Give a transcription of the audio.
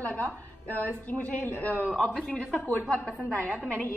लगा। इसकी मुझे ऑब्वियसली मुझे इसका कोट बहुत पसंद आया, तो मैंने ये।